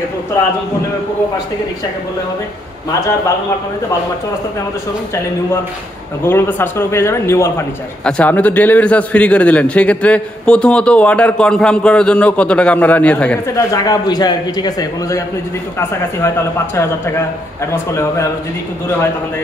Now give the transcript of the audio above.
উত্তর আজমপুর নেমে পূর্ব পাশ থেকে রিক্সাকে বললে হবে মাজার বালুরমাঠ নদীতে বালুরমাঠ চৌরাস্তাতে আমাদের শোরুম। চাইলে নিউ ওয়াল গুগল ম্যাপে সার্চ করে পেয়ে যাবেন নিউ ওয়াল ফার্নিচার। আচ্ছা, আপনি তো delivery charge free করে দিলেন, সেক্ষেত্রে প্রথমত অর্ডার কনফার্ম করার জন্য কত টাকা আপনারা নিয়ে থাকেন? সেটা জায়গা বুঝে আর কি, ঠিক আছে। কোনো জায়গায় আপনি যদি একটু কাছাকাছি হয় তাহলে 5-6 হাজার টাকা অ্যাডভান্স করলে হবে, আর যদি একটু দূরে হয় তখন দেখা